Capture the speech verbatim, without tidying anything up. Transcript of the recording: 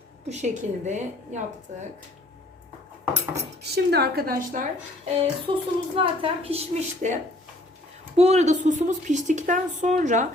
Bu şekilde yaptık. Şimdi arkadaşlar e, sosumuz zaten pişmişti. Bu arada sosumuz piştikten sonra